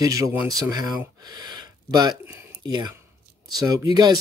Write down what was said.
digital one somehow. But yeah, so you guys